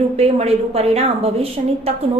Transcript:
રૂપે મળેલું પરિણામ ભવિષ્યની તકનો.